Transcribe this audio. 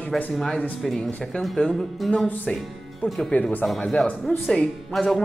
Tivessem mais experiência cantando, não sei. Por que o Pedro gostava mais delas? Não sei, mas alguma